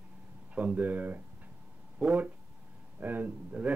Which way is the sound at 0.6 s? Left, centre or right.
Right.